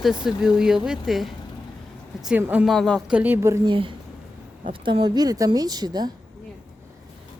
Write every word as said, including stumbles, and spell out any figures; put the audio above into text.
Можете собі уявити ці малокаліберні автомобілі, там інші, да? Ні.